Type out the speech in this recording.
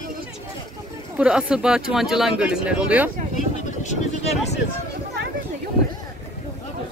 Burası asıl bahçıvancılan bölümler oluyor.